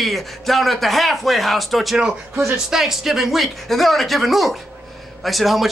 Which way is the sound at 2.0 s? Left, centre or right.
Centre.